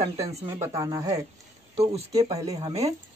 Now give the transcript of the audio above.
Sentence में बताना है। तो उसके पहले हमें